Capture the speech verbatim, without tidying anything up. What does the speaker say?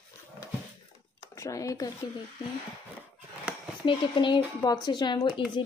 Try करके देखते हैं इसमें कितने बॉक्सेस जो हैं वो इजी।